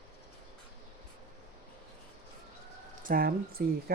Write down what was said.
3 4